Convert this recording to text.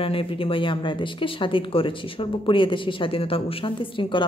বিনিময়ে আমরা এদেশকে স্বাধীন করেছি। সর্বোপরি এদেশের স্বাধীনতা ও শান্তি শৃঙ্খলা।